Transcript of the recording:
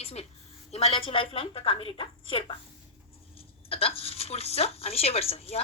Smith. हिमालयाची lifeline तर कामी रिटा शेर्पा. आता पुढचं आणि शेवटचं या.